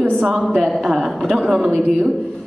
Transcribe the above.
A song that I don't normally do.